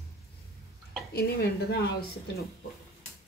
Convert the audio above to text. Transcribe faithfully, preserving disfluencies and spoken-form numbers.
ഇനി വേണ്ടത് ആവശ്യത്തിന് ഉപ്പ്.